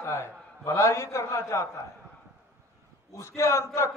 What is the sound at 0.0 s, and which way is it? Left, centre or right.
A man's voice, left.